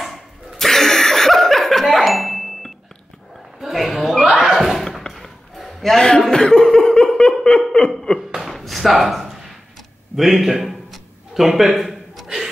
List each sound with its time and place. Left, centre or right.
0.0 s chuckle: centre
3.6 s dog: centre
4.4 s neigh: centre
4.8 s a sound: centre
5.9 s speech: centre
6.3 s laughter: centre
8.4 s a sound: centre